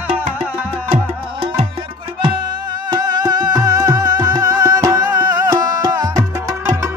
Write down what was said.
یا قربان۔